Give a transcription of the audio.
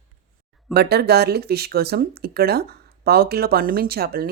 Butter garlic fish కోసం ఇక్కడ పావు కిలో పండుమిర్చి చేపలని.